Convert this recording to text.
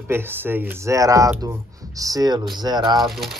Super 6 zerado, selo zerado.